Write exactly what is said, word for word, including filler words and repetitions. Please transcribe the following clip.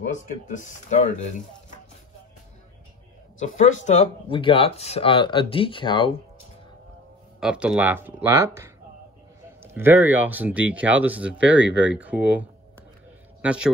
Let's get this started. So first up, we got uh, a decal up the left lap. Very awesome decal. This is very, very cool. Not sure